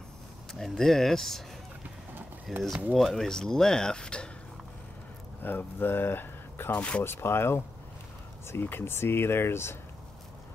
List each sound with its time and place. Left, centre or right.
0.6 s speech: centre
2.5 s speech: centre
5.4 s speech: left
6.7 s speech: left
7.0 s speech: left
8.7 s speech: left